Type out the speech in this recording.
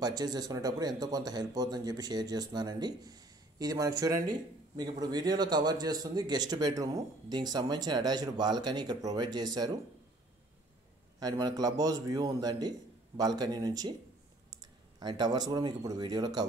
Purchase చేసుకునేటప్పుడు ఎంతో కొంత హెల్ప్ అవుతుందని చెప్పి షేర్ చేస్తున్నానండి. ఇది మనకు చూడండి, మీకు ఇప్పుడు వీడియోలో కవర్ చేస్తుంది గెస్ట్ బెడ్రూము. దీనికి సంబంధించిన అటాచ్డ్ బాల్కనీ ఇక్కడ ప్రొవైడ్ చేశారు. అండ్ మన club house view ఉందండి బాల్కనీ నుంచి. అండ్ టవర్స్ కూడా మీకు ఇప్పుడు వీడియోలో కవర్.